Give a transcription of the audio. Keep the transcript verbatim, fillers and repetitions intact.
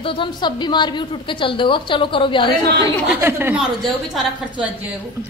तो हम सब बीमार भी उठ उठ के चल दोगे, चलो करो ब्याह। अरे ना, तो बीमार हो जाओ, बेचारा खर्च हो जाएगा।